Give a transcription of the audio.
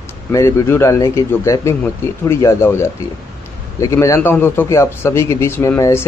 मेरे वीडियो डालने की जो गैपिंग होती है थोड़ी ज़्यादा हो जाती है। लेकिन मैं जानता हूं दोस्तों कि आप सभी के बीच में मैं ऐसे